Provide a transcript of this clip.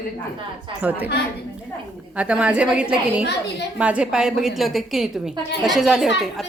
होते. आता माझे बघितले की नाही, माझे पाय बघितले होते की नाही तुम्ही, कसे झाले होते?